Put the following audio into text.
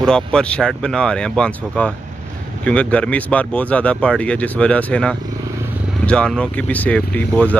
Proper shade बना रहे हैं बांसों का, क्योंकि गर्मी इस बार बहुत ज़्यादा पड़ रही है, जिस वजह से ना जानवरों की भी सेफ्टी बहुत।